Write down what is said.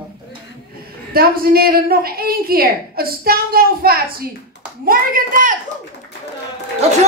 Dames en heren, nog één keer een staande ovatie. Morgan Dutt! Dankjewel.